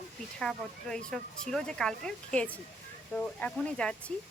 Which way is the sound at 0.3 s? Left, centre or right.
Centre.